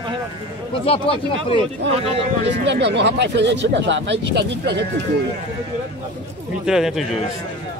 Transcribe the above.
Vou já tô aqui na frente. Esse não é meu não, rapaz, Ferreira chega já, mas diz que é 1.302. 1.302.